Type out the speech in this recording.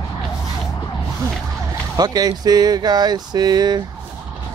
Okay, see you guys, see you.